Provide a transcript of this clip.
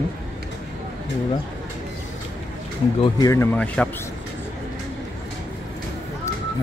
Diba? Go here ng mga shops.